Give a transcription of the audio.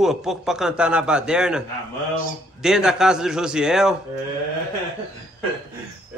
Pouco pra cantar na baderna. Na mão. Dentro da casa do Josiel. É.